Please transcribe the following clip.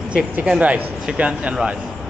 Chicken rice. Chicken and rice.